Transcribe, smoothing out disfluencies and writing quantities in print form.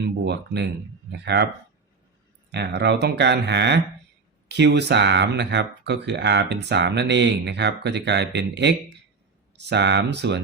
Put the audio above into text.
บวก1นะครับ เราต้องการหา q 3นะครับ ก็คือ r เป็น 3 นั่นเองนะครับ ก็จะกลายเป็น x 3ส่วน